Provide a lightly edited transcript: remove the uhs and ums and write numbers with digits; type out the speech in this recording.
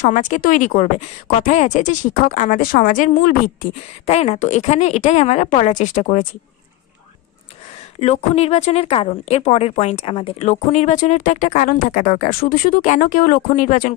সমাজকে তৈরি করবে। কথায় আছে যে শিক্ষক আমাদের সমাজের মূল ভিত্তি, তাই না? তো এখানে এটাই আমরা বলার চেষ্টা করেছি। লক্ষ্য নির্বাচনের কারণ, এর পরের পয়েন্ট আমাদের। লক্ষ্য নির্বাচনের তো একটা কারণ থাকা দরকার। শুধু শুধু কেন কেউ লক্ষ্য নির্বাচন